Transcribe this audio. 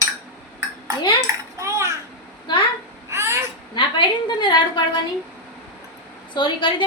હે કા ના પાડી ને તને રાડું પાડવાની? સોરી કરી દે.